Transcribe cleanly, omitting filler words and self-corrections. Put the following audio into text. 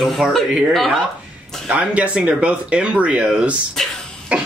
Part right here, yeah. I'm guessing they're both embryos.